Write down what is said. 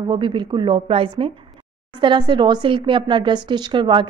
वो भी बिल्कुल लो प्राइस में। इस तरह से रॉ सिल्क में अपना ड्रेस स्टिच करवा।